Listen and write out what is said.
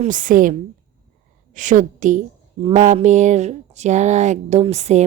Same, সত্যি মা মেয়ের চেহারা একদম সেম।